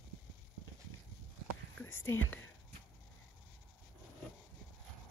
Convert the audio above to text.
I'm gonna stand.